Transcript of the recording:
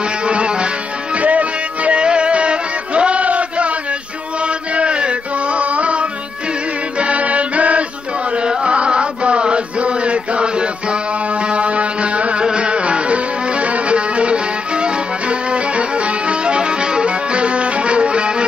Kogan shuane kom ty me shkore abazu e kanë thane.